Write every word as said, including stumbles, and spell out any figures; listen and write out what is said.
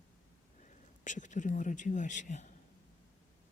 przy którym urodziła się.